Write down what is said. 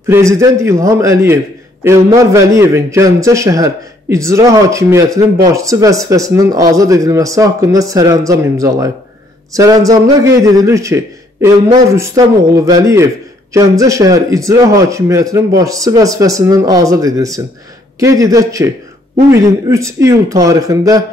Prezident İlham Əliyev Elmar Vəliyevin Gəncə şəhər İcra Hakimiyyətinin başçısı vəzifəsindən azad edilməsi haqqında sərəncam imzalayıb. Sərəncamda qeyd edilir ki, Elmar Rüstəmoğlu Vəliyev Gəncə şəhər İcra Hakimiyyətinin başçısı vəzifəsindən azad edilsin. Qeyd edək ki, bu ilin 3 iyul tarixində.